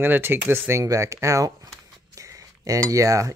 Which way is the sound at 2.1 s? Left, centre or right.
Right.